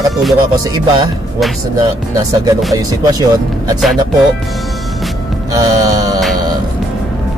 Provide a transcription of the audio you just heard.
Nakatulong ako sa iba once na nasa ganun kayo sitwasyon, at sana po.